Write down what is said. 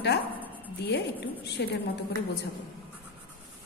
দিয়ে একটু শেডের মতো করে বোঝাবো।